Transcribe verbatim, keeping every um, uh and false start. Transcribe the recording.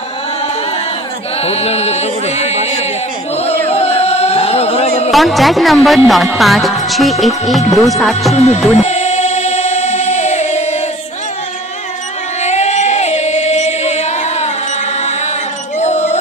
Contact number नौ पाँच छः एक एक दो सात शून्य दो।